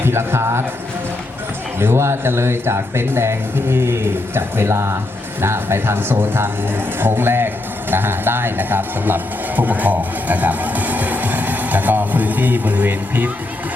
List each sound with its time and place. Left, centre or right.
0.0 s speech: right
1.8 s speech: right
5.4 s speech: right